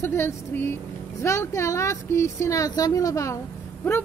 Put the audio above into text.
Milosrdenství, z velké lásky jsi nás zamiloval. Pro.